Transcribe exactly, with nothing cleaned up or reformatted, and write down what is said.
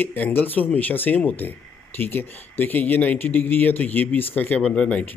Angles तो हमेशा same होते हैं, ठीक है। देखिए ये नाइन्टी डिग्री है तो ये भी इसका क्या बन रहा है, नाइन्टी।